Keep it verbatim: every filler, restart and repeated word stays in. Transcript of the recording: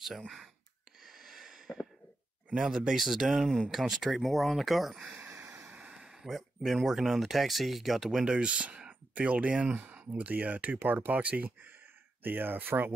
So now the base is done, we'll concentrate more on the car. Well, been working on the taxi, got the windows filled in with the uh, two-part epoxy. The uh, front